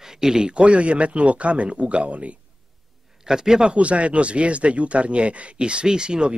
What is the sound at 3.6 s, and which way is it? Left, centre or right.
Speech, right.